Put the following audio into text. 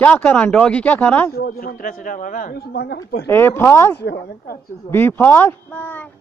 کیٛاہ کران ڈاگی، کیٛاہ کران؟ A for, B for.